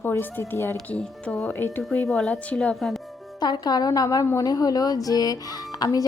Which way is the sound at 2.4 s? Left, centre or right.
Centre.